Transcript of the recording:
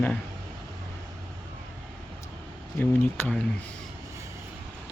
І унікальне.